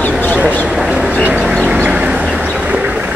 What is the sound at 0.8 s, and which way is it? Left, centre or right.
Vehicle, centre.